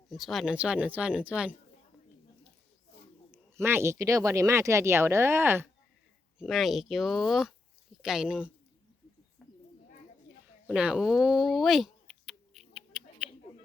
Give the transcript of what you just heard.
อันซ้อนอันซ้อนอันซ้อนอันซ้อน มาอีกอยู่เด้อบ่ได้มาเทื่อเดียวเด้อ มาอีกอยู่ ไก่หนึ่ง คุณน่ะโอ้ย